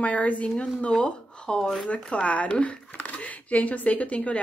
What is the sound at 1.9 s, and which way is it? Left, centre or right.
Speech, left.